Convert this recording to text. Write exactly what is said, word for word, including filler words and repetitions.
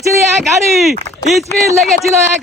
এক হাড়ি স্পিড লেগেছিল এক।